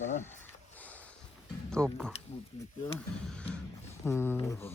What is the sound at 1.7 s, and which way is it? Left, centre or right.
Speech, centre.